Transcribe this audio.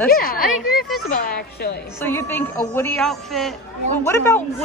Yeah, I agree with Isabel, actually. So you think a Woody outfit? Well, what about